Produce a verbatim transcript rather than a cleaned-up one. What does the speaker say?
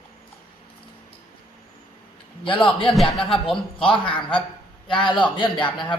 อย่าลอกเลียนแบบนะครับ ผมขอห้ามครับ อย่าลอกเลียนแบบนะครับ